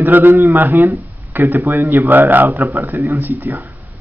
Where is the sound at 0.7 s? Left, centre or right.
Right.